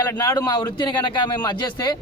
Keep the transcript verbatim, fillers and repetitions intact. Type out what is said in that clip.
నాడు మా వృత్తిని కనుక మేము అడ్జేస్తే.